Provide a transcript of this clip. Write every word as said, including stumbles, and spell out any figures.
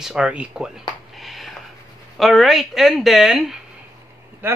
Are equal. Alright, and then